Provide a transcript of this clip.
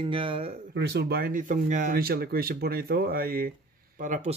Resolvehin itong exponential equation po na ito ay para po.